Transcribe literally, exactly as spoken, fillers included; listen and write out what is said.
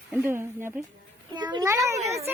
എന്ത് ഞാൻ ഞങ്ങൾ.